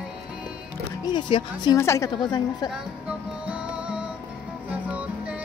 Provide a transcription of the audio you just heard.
いいですよ。すいません、ありがとうございます。